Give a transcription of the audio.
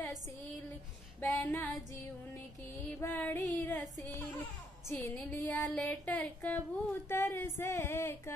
रसीली, बहना जी उनकी बड़ी रसीली। छीन लिया लेटर कबूतर से।